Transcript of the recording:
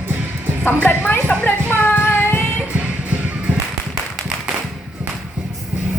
สำเร็จไหมสำเร็จไหม